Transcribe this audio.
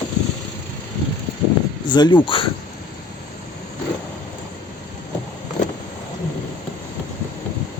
За люк.